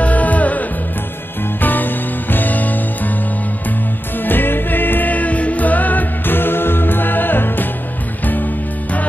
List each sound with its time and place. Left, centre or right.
0.0 s music: left
4.2 s music: left